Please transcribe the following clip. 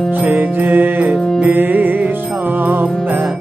সে যে বিষম।